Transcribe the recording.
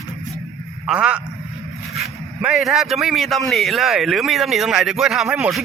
อ่ะฮะ ไม่แทบจะไม่มีตำหนิเลย หรือมีตำหนิตรงไหนเดี๋ยวกล้วยทำให้หมดทุก